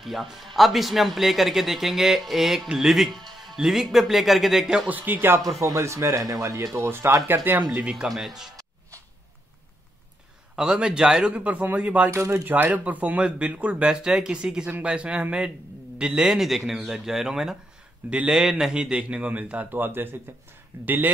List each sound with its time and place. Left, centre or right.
0.0 s speech: centre
4.8 s speech: right
5.6 s speech: right
7.5 s speech: right
8.0 s speech: centre
10.5 s speech: centre
11.2 s a man's voice: right
16.3 s a man's voice: centre; by 21.1 s right